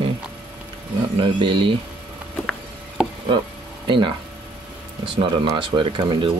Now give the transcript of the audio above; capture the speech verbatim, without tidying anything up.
No, no belly. Oh, Ina. That's not a nice way to come into the